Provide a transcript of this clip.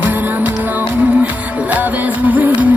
When I'm alone, love is a ring.